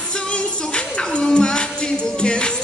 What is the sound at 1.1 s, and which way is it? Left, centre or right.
Music, centre.